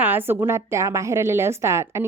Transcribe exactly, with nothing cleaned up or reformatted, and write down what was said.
सगुणात्या बाहेर आलेल्या असतात आणि.